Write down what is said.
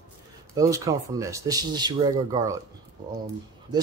Those come from this. This is just your regular garlic. This